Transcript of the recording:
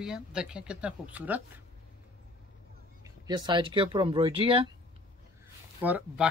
देखें कितने खूबसूरत। ये साइड के ऊपर एम्ब्रॉयडरी है और।